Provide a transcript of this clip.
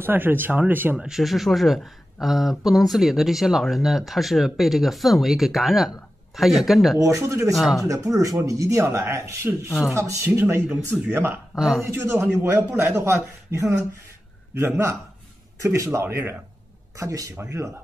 算是强制性的，只是说是，不能自理的这些老人呢，他是被这个氛围给感染了，他也跟着。我说的这个强制的，不是说你一定要来，是他们形成了一种自觉嘛。哎，你觉得你我要不来的话，你看看人啊，特别是老年人，他就喜欢热闹。